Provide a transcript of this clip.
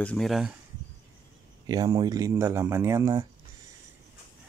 Pues mira, ya muy linda la mañana.